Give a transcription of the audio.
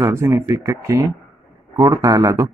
Significa que corta las dos.